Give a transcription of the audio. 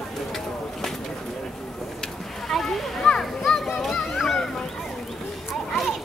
Go, go, go, go.